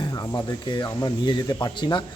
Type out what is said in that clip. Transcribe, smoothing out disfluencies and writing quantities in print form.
আমরা নিয়ে যেতে পারছি না।